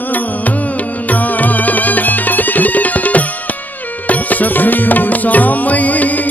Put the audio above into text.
સખિયું સામય.